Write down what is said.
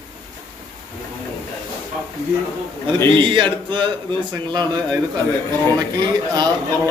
അതിപ്പോ ഈ അടുത്ത ദിവസങ്ങളാണ്, അതായത് കൊറോണയ്ക്ക് ആ.